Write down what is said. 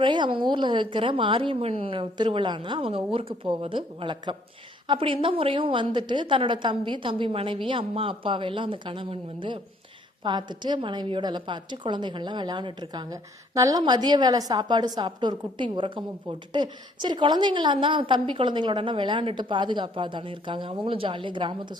அவங்க ஊரில் இருக்கிற மாரியம்மன் திருவிழான்னா அவங்க ஊருக்கு போவது வழக்கம். அப்படி இந்த முறையும் வந்துட்டு தன்னோட தம்பி, தம்பி மனைவி, அம்மா அப்பாவெல்லாம் அந்த கணவன் வந்து பார்த்துட்டு மனைவியோட எல்லாம் பார்த்துட்டு குழந்தைகள்லாம் விளையாண்டுட்டு இருக்காங்க. நல்லா மதிய வேலை சாப்பாடு சாப்பிட்டு ஒரு குட்டி உறக்கமும் போட்டுட்டு, சரி குழந்தைங்களாம் தான் தம்பி குழந்தைங்களோட விளையாண்டுட்டு பாதுகாப்பாக தானே இருக்காங்க, அவங்களும் ஜாலியாக கிராமத்தை.